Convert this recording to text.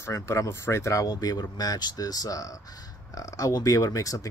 But I'm afraid that I won't be able to match this. I won't be able to make something.